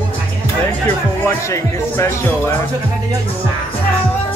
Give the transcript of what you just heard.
Thank you for watching this special. ช่วยกันได้เยอะอยู่.